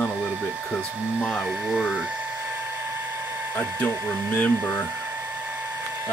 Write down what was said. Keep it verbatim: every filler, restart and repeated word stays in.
A little bit, because my word, I don't remember.